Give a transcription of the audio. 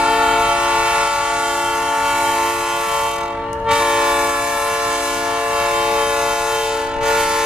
(no speech)